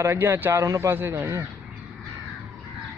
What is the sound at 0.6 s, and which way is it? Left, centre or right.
Speech, right.